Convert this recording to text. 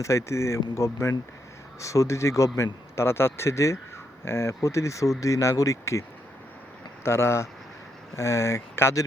চাইতে government, Saudi যে government, তারা চাচ্ছে যে প্রতিটি সৌদি নাগরিককে তারা কাজের।